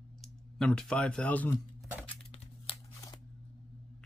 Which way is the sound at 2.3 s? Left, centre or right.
Centre.